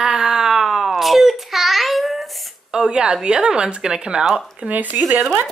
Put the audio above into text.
Wow. 2 times? Oh yeah, the other one's going to come out. Can I see the other one?